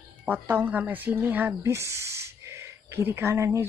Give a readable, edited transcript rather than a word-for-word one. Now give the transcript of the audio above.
Potong sampai sini habis, kiri kanannya.